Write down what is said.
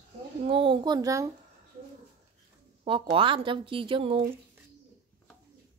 Ngô con răng. Hoa quả ăn trong chi cho ngô.